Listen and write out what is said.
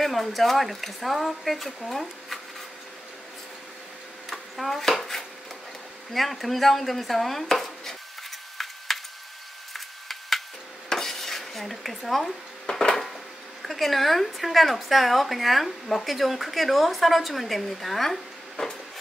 먼저 이렇게 해서 빼주고, 그래서 그냥 듬성듬성, 자, 이렇게 해서 크기는 상관없어요. 그냥 먹기 좋은 크기로 썰어주면 됩니다.